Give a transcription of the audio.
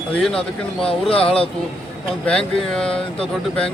ಅದೇನು ಅದಕ್ಕೆ ಅವರ ಹಾಳಾತು. ಒಂದು ಬ್ಯಾಂಕ್, ಇಂಥ ದೊಡ್ಡ ಬ್ಯಾಂಕ್.